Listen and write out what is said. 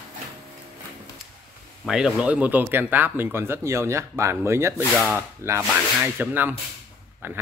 Máy đọc lỗi Moto Kentap mình còn rất nhiều nhé. Bản mới nhất bây giờ là bản 2.5. Bản